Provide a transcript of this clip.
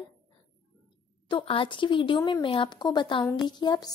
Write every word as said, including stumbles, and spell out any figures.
तो आज की वीडियो में मैं आपको बताऊंगी कि आप।